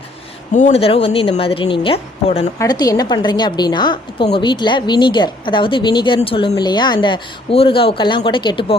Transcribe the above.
3 தடவை வந்து இந்த மாதிரி நீங்கள் போடணும். அடுத்து என்ன பண்ணுறீங்க அப்படின்னா, இப்போ உங்கள் வீட்டில் வினிகர், அதாவது வினிகர்னு சொல்லும் இல்லையா, அந்த ஊறுகாவுக்கெல்லாம் கூட கெட்டு போக.